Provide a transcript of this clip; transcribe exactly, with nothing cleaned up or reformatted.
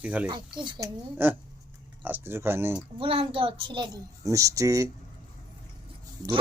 কি খালি? আর কিছু খাইনি। হ্যাঁ, আজ কিছু খাইনি। বললাম তো ছিলে দি। মিষ্টি।